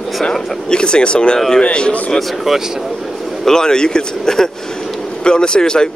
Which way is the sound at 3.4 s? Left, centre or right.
Centre.